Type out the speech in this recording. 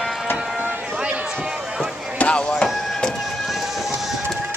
Not white.